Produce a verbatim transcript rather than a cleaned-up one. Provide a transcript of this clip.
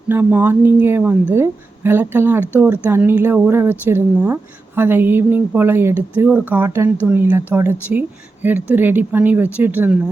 நான் மார்னிங்கே வந்து விளக்கெல்லாம் எடுத்து ஒரு தண்ணியில் ஊற வச்சுருந்தேன். அதை ஈவினிங் போல் எடுத்து ஒரு காட்டன் துணியில் தொடச்சி எடுத்து ரெடி பண்ணி வச்சிட்ருந்தேன்.